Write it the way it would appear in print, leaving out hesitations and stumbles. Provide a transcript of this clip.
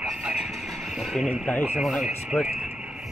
Makinig tayo sa mga expert.